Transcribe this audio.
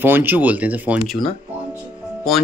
Poncho बोलते हैं इसे, पोंचू ना, पोंचू।